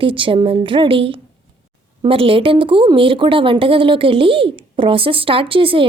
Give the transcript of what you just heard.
చెమ్మన్ ready. మరి late ఎందుకు, మీరు కూడా వంటగదిలోకి వెళ్ళి ప్రాసెస్ స్టార్ట్ చేసేయండి.